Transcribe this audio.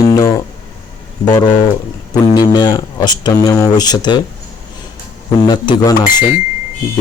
বিভিন্ন বড় পূর্ণিমা, অষ্টমী, অমাবস্যাতে পুণ্যার্থীগণ আসেন।